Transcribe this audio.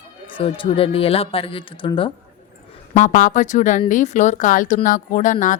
So చూడండి ఎలా పరిగెత్తుతుండో. మా పాప చూడండి, ఫ్లోర్ కాలుతున్నా కూడా నా.